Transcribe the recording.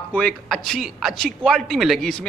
आपको एक अच्छी अच्छी क्वालिटी मिलेगी इसमें।